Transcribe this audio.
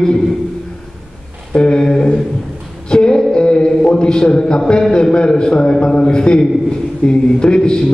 Και ότι σε 15 μέρες θα επαναληφθεί η τρίτη.